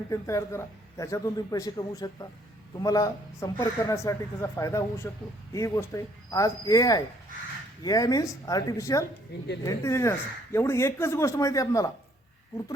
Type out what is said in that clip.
Content तयार करा, त्याच्यातून तुम्ही पैसे कमवू शकता. तुम्हाला संपर्क करण्यासाठी त्याचा फायदा होऊ शकतो. ही गोष्ट आहे. आज AI, AI means artificial intelligence, एवढी एकच गोष्ट माहिती आहे आपल्याला. कृत्रिम.